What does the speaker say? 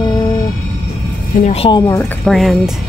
And they're Hallmark brand.